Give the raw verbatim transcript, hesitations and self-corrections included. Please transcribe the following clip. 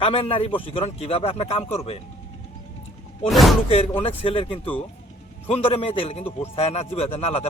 কামের নারী বশীকরণ কিভাবে আপনি কাম করবেন? অনেক লোকের, অনেক ছেলের কিন্তু সুন্দরী মেয়ে দেখলে কিন্তু হুশ থাকে না, জিভাতে নালাতে।